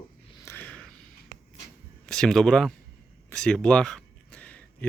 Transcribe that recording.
Всім добра, всіх благ.